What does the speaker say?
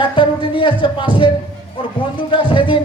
একটা রুটি নিয়ে এসছে, পাশের ওর বন্ধুটা সেদিন।